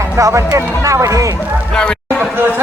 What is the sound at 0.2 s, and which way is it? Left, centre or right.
Speech, right.